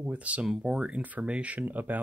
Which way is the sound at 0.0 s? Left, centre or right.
Right.